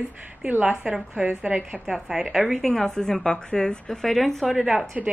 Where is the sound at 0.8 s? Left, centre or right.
Right.